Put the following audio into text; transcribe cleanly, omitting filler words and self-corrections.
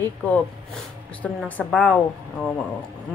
Jacob. Gusto na ng sabaw. Oh,